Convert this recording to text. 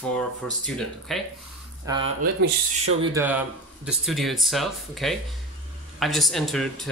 For student, okay? Let me show you the studio itself, okay? I've just entered.